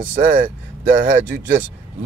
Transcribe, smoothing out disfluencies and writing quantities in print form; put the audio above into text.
Sad that had you just